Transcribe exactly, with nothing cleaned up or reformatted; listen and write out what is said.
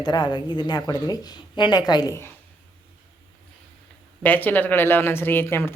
ಥರ. ಹಾಗಾಗಿ ಇದನ್ನೇ ಹಾಕ್ಕೊಂಡಿದ್ದೀವಿ. ಎಣ್ಣೆ ಕಾಯಿಲಿ. ಬ್ಯಾಚುಲರ್ಗಳೆಲ್ಲ ಒಂದೊಂದು ಸರಿ ಯೋಚನೆ ಮಾಡ್ತಾರೆ.